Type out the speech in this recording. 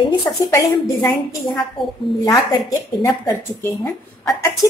सबसे पहले हम डिजाइन के यहाँ को मिला करके पिनअप कर चुके हैं और अच्छी।